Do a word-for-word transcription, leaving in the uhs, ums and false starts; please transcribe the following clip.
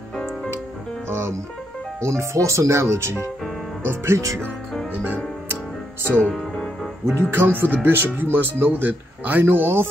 Um, on the false analogy of patriarch. Amen. So when you come for the bishop, you must know that I know all.